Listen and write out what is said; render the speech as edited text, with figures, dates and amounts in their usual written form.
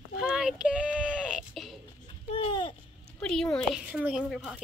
Pocket! What do you want? I'm looking for Pocket.